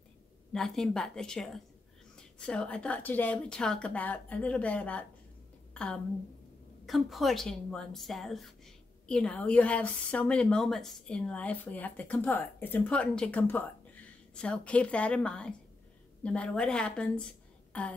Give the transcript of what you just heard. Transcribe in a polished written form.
Nothing but the truth. So I thought today we'd talk about a little bit about comporting oneself. You know, you have so many moments in life where you have to comport. It's important to comport. So keep that in mind. No matter what happens,